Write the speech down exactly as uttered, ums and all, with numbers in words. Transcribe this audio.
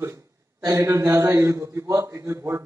করি, তাহলে এটা দেওয়া যায় এর গতিপথ, এটা ভোল্ট।